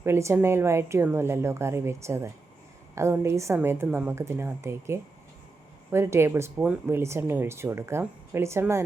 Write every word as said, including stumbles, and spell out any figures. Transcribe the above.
വെളിച്ചെണ്ണയിൽ വഴറ്റിയൊന്നുമല്ലല്ലോ കറി വെച്ചത്. അതുകൊണ്ട് ഈ സമയത്ത് നമുക്കിതിനകത്തേക്ക് ഒരു ടേബിൾ സ്പൂൺ വെളിച്ചെണ്ണ ഒഴിച്ചു കൊടുക്കാം. വെളിച്ചെണ്ണ.